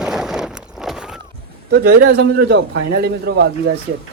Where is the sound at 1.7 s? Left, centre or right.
Right.